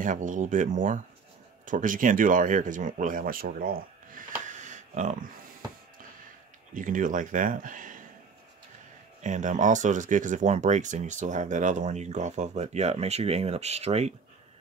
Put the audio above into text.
Have a little bit more torque, because you can't do it all right here because you won't really have much torque at all. You can do it like that. And also it's good because if one breaks, then you still have that other one you can go off of. But yeah, make sure you aim it up straight.